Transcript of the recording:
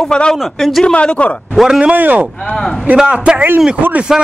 Fadawna injirmaadi kora. War nimanyahow, dhibaato cilmi ku dhisan.